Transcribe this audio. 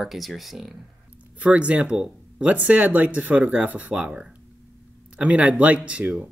Is your scene. For example, let's say I'd like to photograph a flower. I mean, I'd like to.